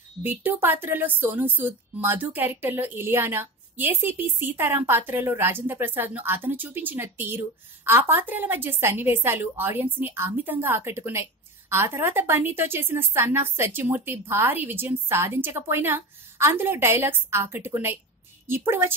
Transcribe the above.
Bit పాత్రలో సోనూ సూద్, మధు క్యారెక్టర్లో Ileana, ACP Sitaram పాత్రలో రాజేంద్ర ప్రసాద్ ను అతను చూపించిన తీరు, ఆ పాత్రల మధ్య సన్నివేశాలు ఆడియన్స్ ని అమితంగా ఆకట్టుకున్నాయి. ఆ తర్వాత బన్నీతో చేసిన సన్ ఆఫ్ సత్యమూర్తి భారీ విజయం సాధించకపోయినా అందులో డైలాగ్స్ ఆకట్టుకున్నాయి. ఇప్పుడు వచ్చిన